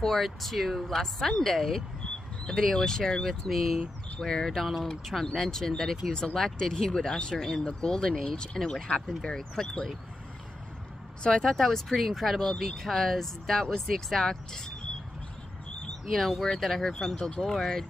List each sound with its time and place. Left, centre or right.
0.0 s speech: centre
3.4 s speech: centre
4.2 s speech: centre
4.5 s speech: centre
7.3 s speech: centre
11.2 s speech: centre
11.5 s speech: centre
16.1 s speech: centre